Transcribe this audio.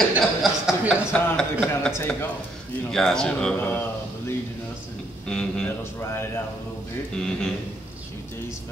It just took time to kind of take off. You know, Gotcha. The owner believed in us and let us ride it out a little bit. And shoot things.